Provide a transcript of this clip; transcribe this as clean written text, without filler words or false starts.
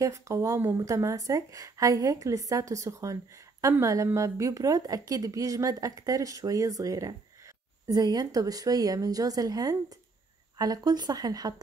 كيف قوامه متماسك، هاي هيك لساته سخن، أما لما بيبرد أكيد بيجمد أكتر شوي صغيرة. زينته بشوية من جوز الهند. على كل صحن حطيت.